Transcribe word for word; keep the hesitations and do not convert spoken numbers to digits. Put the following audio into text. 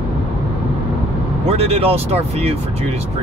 Where did it all start for you for Judas Priest?